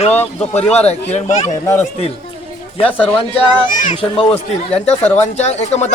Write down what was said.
जो परिवार आहे, किरण भाऊ खैरनार असतील, या सर्वांच्या, भूषण भाऊ असतील, यांच्या सर्वांच्या एकमत.